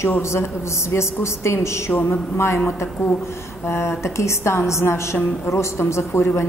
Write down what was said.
Що в зв'язку з тим, що ми маємо такий стан з нашим ростом захворювань.